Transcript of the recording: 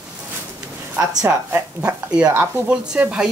আচ্ছা, আপু বলছে ভাই।